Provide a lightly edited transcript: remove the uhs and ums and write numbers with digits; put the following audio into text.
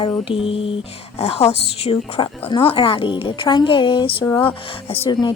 တို့ဒီ horseshoe crab ပေါ့နော်အဲ့ဒါလေးလည်း try ခဲ့တယ်ဆိုတော့အစုနဲ့။